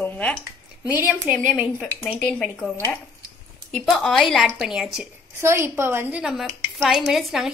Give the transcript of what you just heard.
Medium ஃப்ளேம்லேயே maintain பண்ணிக்கோங்க. இப்போ ஆயில் ஆட் பண்ணியாச்சு. ஸோ இப்போ வந்து நம்ம 5 மினிட்ஸ் நாங்கள்.